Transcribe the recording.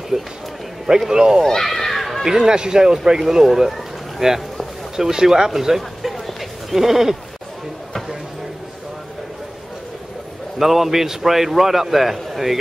But breaking the law. He didn't actually say I was breaking the law, but yeah. So we'll see what happens, eh? Another one being sprayed right up there. There you go.